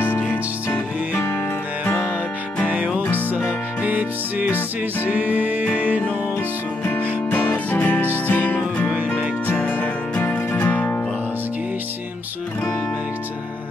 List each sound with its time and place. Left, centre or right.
1.1 s music: left
3.0 s music: left
3.8 s music: right
7.2 s music: left
8.9 s music: right
9.6 s music: left